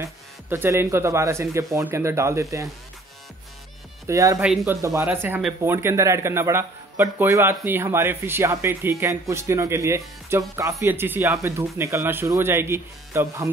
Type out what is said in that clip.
तो चले इनको दोबारा से इनके पॉन्ड के अंदर डाल देते हैं। तो यार भाई इनको दोबारा से हमें पॉन्ड के अंदर ऐड करना पड़ा, बट कोई बात नहीं, हमारे फिश यहाँ पे ठीक हैं कुछ दिनों के लिए। जब काफ़ी अच्छी सी यहाँ पे धूप निकलना शुरू हो जाएगी तब हम।